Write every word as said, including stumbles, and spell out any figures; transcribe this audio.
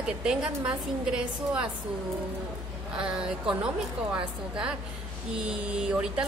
Que tengan más ingreso a su a, económico a su hogar. Y ahorita.